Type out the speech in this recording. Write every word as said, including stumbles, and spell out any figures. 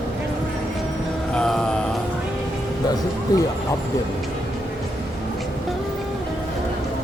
The City of Bend.